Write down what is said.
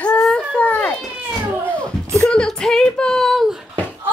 Perfect. We've got a little table.